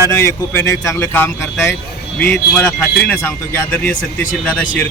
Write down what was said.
एकोप्याने चांगलं काम करतायत. मी तुम्हाला खात्रीनं सांगतो की आदरणीय सत्यशील दादा शेर.